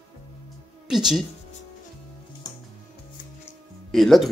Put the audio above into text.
Pity et la.